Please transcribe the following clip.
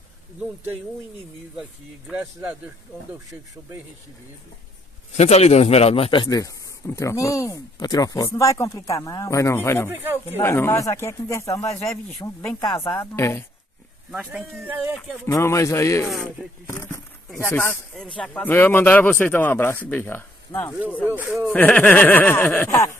Não tem um inimigo aqui, graças a Deus, onde eu chego sou bem recebido. Senta ali, dona Esmeralda, mais perto dele. Vamos tirar uma foto. Pra tirar uma foto. Isso não vai complicar, não. Vai não, vai não. Vai não. Nós aqui em Dersão, nós vivemos juntos, bem casados, mas nós tem que... Não, mas aí... Vocês... Não, eu ia mandar vocês dar um abraço e beijar. Não.